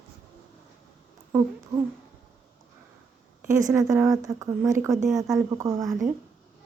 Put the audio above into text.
ఉప్పు వేసిన తర్వాత మరి కొద్దిగా కలుపుకోవాలి.